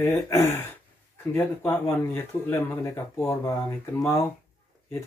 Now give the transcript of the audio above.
Khyndiat kwah ban ïathuh lem ha kane ka por ba ngi kynmaw.